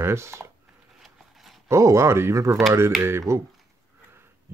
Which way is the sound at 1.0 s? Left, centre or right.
Centre.